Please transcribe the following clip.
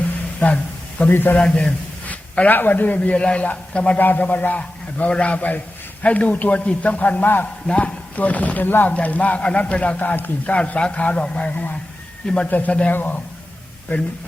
นั่นก็มีเท่านั้นเอง เอาละวันนี้ไม่มีอะไรละธรรมดาธรรมดาภาวนาไปให้ดูตัวจิตสำคัญมากนะตัวจิตเป็นรากใหญ่มากอันนั้นเป็นอาการกิ่งก้านสาขาดอกไม้ของมันที่มันจะแสดงออก เป็น